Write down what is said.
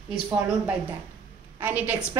is followed by that, and it expresses.